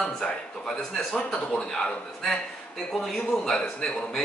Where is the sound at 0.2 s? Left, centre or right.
Centre.